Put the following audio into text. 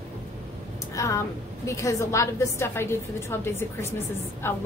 Because a lot of the stuff I did for the 12 Days of Christmas is a